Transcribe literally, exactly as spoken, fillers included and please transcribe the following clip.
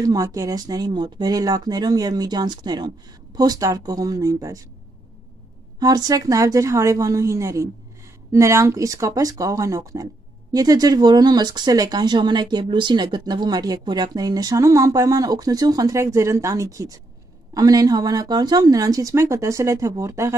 Մակերեսների մոտ, վերելակներում և միջանցքներում, փոստարկղում նույնպես։ Հարցրեք նաև ձեր հարևանուհիներին։ Նրանք իսկապես կարող են օգնել։ Եթե ձեր որոնումը սկսել եք այն ժամանակ, երբ լուսինը գտնվում էր Եկվորյակների նշանում, անպայման օգնություն խնդրեք ձեր ընտանիքից։ Ամենայն հավանականությամբ նրանցից մեկը տեսել է, թե որտեղ։